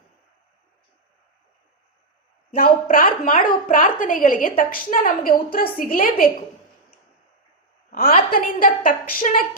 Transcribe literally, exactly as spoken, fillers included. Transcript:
ನಾವು ಪ್ರಾರ್ ಮಾಡುವ ಪ್ರಾರ್ಥನೆಗಳಿಗೆ ತಕ್ಷಣ ನಮಗೆ ಉತ್ತರ ಸಿಗಲೇಬೇಕು. ಆತನಿಂದ ತಕ್ಷಣಕ್ಕೆ.